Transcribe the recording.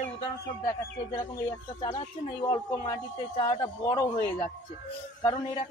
উদাহরণস্বরূপ দেখাচ্ছে, যেরকম এই একটা চারা আছে না, এই অল্প মাটিতে চারাটা বড় হয়ে যাচ্ছে, কারণ এরকম।